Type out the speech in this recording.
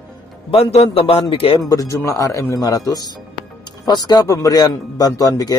Bantuan tambahan BKM berjumlah RM500. Pasca pemberian bantuan BKM.